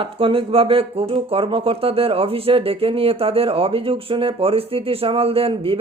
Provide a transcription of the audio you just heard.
তাৎক্ষণিকভাবে কর্মকর্তাদের অফিসে ডেকে নিয়ে তাদের অভিযোগ শুনে পরিস্থিতি সামাল দেন।